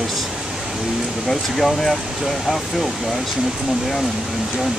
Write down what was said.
The boats are going out half filled, guys. You know, come on down and join.